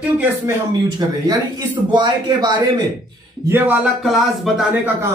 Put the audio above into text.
Case में हम use कर रहे हैं, यानी इस बॉय के बारे में ये वाला क्लास बताने का काम।